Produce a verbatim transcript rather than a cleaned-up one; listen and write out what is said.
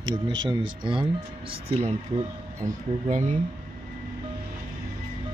The ignition is on, still on, pro on programming.